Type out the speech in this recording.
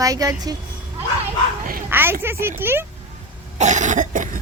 વાગ્યા છે. આય છે શીતલી.